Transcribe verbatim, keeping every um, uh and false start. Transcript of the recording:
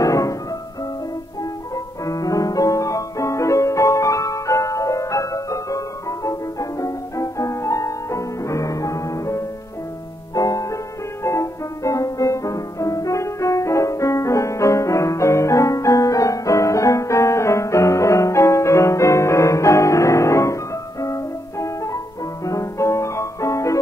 (no speech)